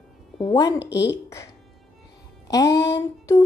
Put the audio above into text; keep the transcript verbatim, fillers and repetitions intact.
One egg and two.